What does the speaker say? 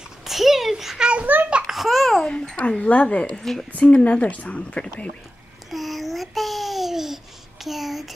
Two. I learned at home. I love it. Sing another song for the baby. Little baby, go.